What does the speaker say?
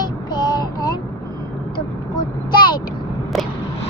Parent. Good night.